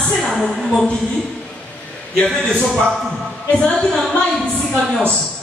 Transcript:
Se na mokili, il y avait des eaux partout. Ezalaki na mai bisika nyonso.